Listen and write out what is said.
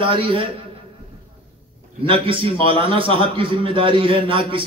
है, न किसी मौलाना साहब की जिम्मेदारी है, ना किसी।